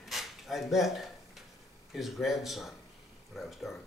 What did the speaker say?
I met his grandson when I was down in